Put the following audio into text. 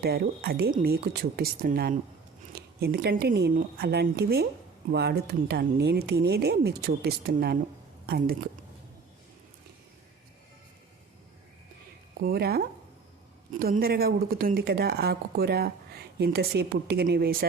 చెప్పారు, అదే మీకు చూపిస్తున్నాను. ఎందుకంటే నేను అలాంటివే వాడుతుంటాను, నేను తినేదే మీకు చూపిస్తున్నాను. అందుకు కూర తొందరగా ఉడుకుతుంది కదా ఆకుకూర, ఎంతసేపు ఉట్టిగానే వేసా.